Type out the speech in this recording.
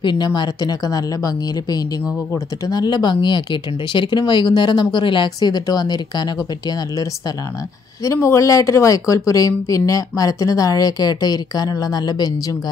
പിന്നെ മരത്തിനൊക്കെ നല്ല ഭംഗിയിൽ പെയിൻറ്റിങ്ങൊക്കെ കൊടുത്തിട്ട് നല്ല ഭംഗിയാക്കിയിട്ടുണ്ട്. ശരിക്കും വൈകുന്നേരം നമുക്ക് റിലാക്സ് ചെയ്തിട്ട് വന്നിരിക്കാനൊക്കെ പറ്റിയ നല്ലൊരു സ്ഥലമാണ്. ഇതിന് മുകളിലായിട്ടൊരു വൈക്കോൽപ്പുരയും പിന്നെ മരത്തിന് താഴെയൊക്കെ ആയിട്ട് ഇരിക്കാനുള്ള നല്ല ബെഞ്ചും.